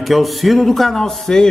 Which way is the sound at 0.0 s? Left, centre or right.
Centre.